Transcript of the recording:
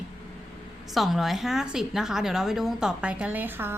250นะคะ เดี๋ยวเราไปดูองค์ต่อไปกันเลยค่ะ